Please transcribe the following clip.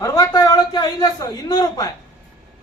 67ಕ್ಕೆ 5 less 200 ರೂಪಾಯಿ.